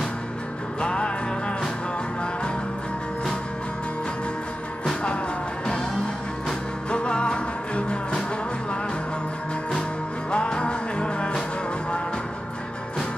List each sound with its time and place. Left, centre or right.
0.7 s music: left
6.9 s music: left
10.3 s music: left